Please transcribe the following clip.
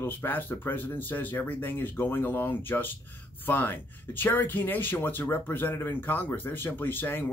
Spats. The president says everything is going along just fine. The Cherokee Nation wants a representative in Congress. They're simply saying